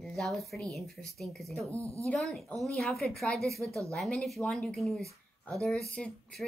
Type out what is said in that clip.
That was pretty interesting because you don't only have to try this with the lemon. If you want, you can use other citric.